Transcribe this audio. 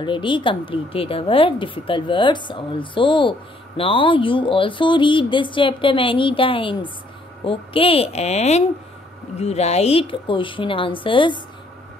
Already completed our difficult words also. Now you also read this chapter many times. Okay, and you write question answers.